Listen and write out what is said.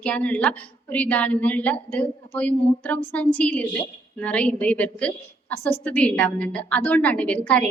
ക്കാനുള്ള ഒരു ഇതാണെന്നുള്ള ഇത്. അപ്പോൾ ഈ മൂത്രം സഞ്ചിയിൽ ഇത് നിറയുമ്പോൾ ഇവർക്ക് അസ്വസ്ഥത ഉണ്ടാവുന്നുണ്ട്. അതുകൊണ്ടാണ് ഇവർ കരയുന്നത്.